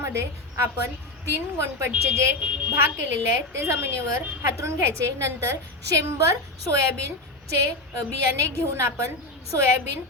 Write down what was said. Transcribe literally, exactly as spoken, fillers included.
मध्ये आपण तीन गोणपटचे जे भाग केलेले आहेत ते जमिनीवर हातरून घ्यायचे. नंतर शंभर सोयाबीनचे बियाणे घेऊन आपण सोयाबीन.